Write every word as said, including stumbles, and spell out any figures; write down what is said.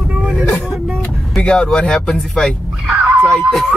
Figure out what happens if I try.